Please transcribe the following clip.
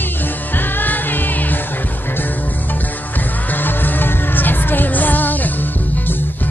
Just a louder.